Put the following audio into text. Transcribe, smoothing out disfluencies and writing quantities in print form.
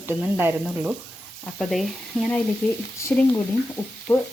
പറ്റുന്നുണ്ടായിരുന്നുള്ളൂ. അപ്പോൾ ദേ ഞാൻ അതിലേക്ക് ഇച്ചിരിയും കൂടിയും ഉപ്പ്.